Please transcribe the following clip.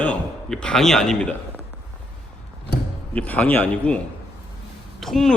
이게 방이 아닙니다. 이게 방이 아니고 통로.